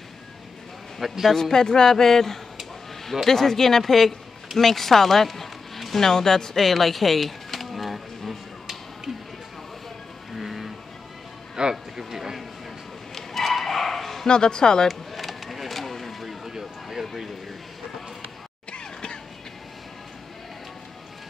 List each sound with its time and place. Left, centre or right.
1.3 s speech: centre
6.0 s pigeon: centre
10.3 s music: centre
11.6 s speech: right
12.1 s a sound: centre
13.1 s dog: centre
14.2 s speech: left
14.9 s a sound: centre
18.7 s a sound: left